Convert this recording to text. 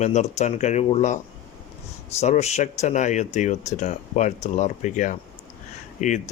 നിർത്താൻ കഴിവുള്ള സർവശക്തനായ ദൈവത്തിന് വാഴ്ത്തുകൾ അർപ്പിക്കാം. ഈ.